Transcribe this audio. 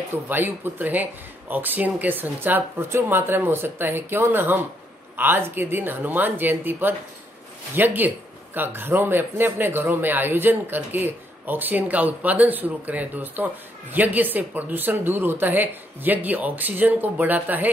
तो वायुपुत्र हैं, ऑक्सीजन के संचार प्रचुर मात्रा में हो सकता है। क्यों न हम आज के दिन हनुमान जयंती पर यज्ञ का घरों में, अपने अपने घरों में आयोजन करके ऑक्सीजन का उत्पादन शुरू करें। दोस्तों, यज्ञ से प्रदूषण दूर होता है, यज्ञ ऑक्सीजन को बढ़ाता है।